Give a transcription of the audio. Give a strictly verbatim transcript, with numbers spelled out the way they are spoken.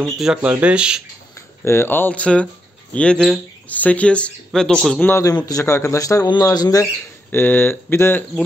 Yumurtlayacaklar. beş, altı, yedi, sekiz ve dokuz. Bunlar da yumurtlayacak arkadaşlar. Onun haricinde e, bir de burada